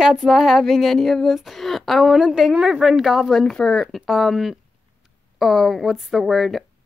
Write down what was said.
Cat's not having any of this. I want to thank my friend Goblin for, what's the word?